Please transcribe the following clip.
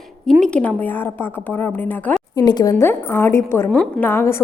இன்றைக்கி நம்ம யாரை பார்க்க போகிறோம் அப்படின்னாக்கா, இன்றைக்கி வந்து ஆடிப்பூரமும் நாக.